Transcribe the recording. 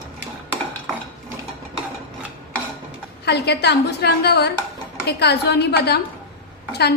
हलक्या तांबूस रंगावर हे काजू आणि बदाम छान.